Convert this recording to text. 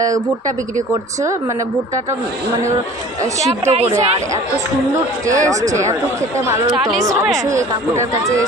ভুট্টা বিক্রি করছে, মানে ভুট্টাটা মানে সিদ্ধ করে, আর এত সুন্দর টেস্ট, এত খেতে ভালো। তো অবশ্যই এই কাকুটার কাছে।